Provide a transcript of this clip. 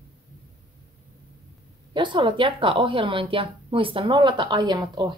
Jos haluat jatkaa ohjelmointia, muista nollata aiemmat ohjelmat.